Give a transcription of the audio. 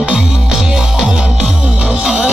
(no speech)